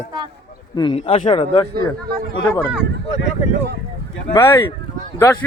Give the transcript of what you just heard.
10 Real, উঠে পড়েন ভাই, 10।